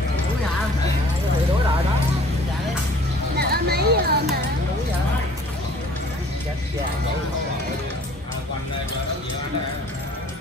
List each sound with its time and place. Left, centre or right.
3.3 s music: right